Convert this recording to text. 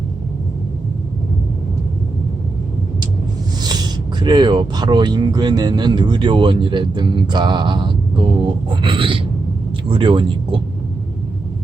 그래요. 바로 인근에는 의료원이라든가 또 의료원이 있고.